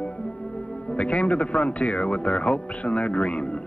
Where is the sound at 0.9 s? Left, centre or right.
Left.